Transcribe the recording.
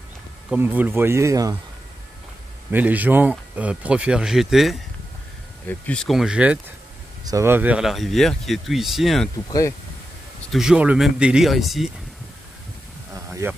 Comme vous le voyez, hein. Mais les gens préfèrent jeter. Et puisqu'on jette, ça va vers la rivière qui est tout ici, hein, tout près. C'est toujours le même délire ici. Il n'y a